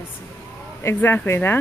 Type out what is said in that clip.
Exactly, да?